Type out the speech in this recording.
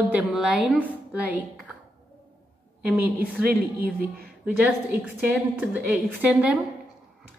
Them lines, like, I mean, it's really easy. We just extend them.